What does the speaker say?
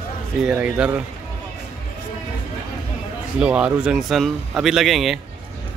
ये रहा इधर लोहारू जंक्शन, अभी लगेंगे।